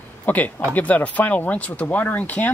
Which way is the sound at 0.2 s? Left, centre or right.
Left.